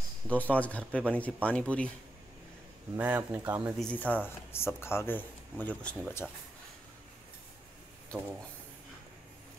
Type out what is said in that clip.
दोस्तों आज घर पे बनी थी पानी पूरी, मैं अपने काम में बिज़ी था, सब खा गए, मुझे कुछ नहीं बचा। तो।